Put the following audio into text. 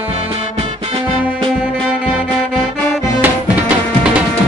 (no speech)